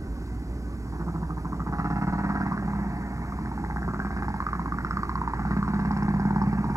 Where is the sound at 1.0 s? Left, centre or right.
Right.